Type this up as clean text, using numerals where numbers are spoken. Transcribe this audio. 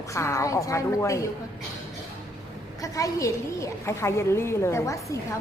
ขาวออกมาด้วย ใช่มันติอยู่คล้ายๆเยลลี่อะ คล้ายๆเยลลี่เลย แต่ว่าสีขาว